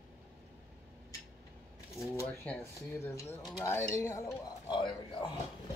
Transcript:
Ooh, I can't see this little writing on the wall. Oh, here we go.